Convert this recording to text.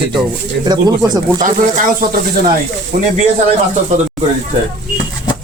এটা ভুল করছে, ভুল। তারপরে কাগজপত্র কিছু নাই, উনি বিয়ে ছাড়াই বাচ্চা উৎপাদন করে দিচ্ছে।